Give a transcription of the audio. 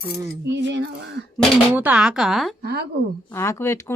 ఇదేనావా? నీ మూత ఆక? ఆగు. ఆకు పెట్టుకు.